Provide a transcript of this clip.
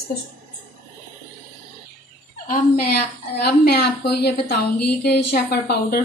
अब मैं आपको ये बताऊंगी कि शेफर पाउडर।